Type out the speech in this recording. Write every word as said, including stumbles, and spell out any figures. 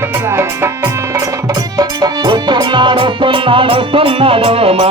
వస్తున్నాడు వస్తున్నాడు వస్తున్నాడు.